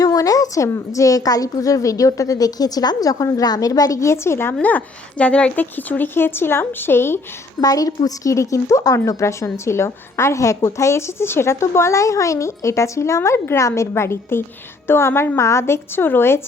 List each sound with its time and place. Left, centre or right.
0.0 s a sound: left
0.9 s a woman's voice: left
4.0 s a woman's voice: left
4.6 s speech: left
5.7 s speech: left
7.6 s a woman's voice: left